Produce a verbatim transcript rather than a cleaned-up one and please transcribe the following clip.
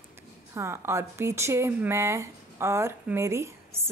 हाँ, और पीछे मैं और मेरी।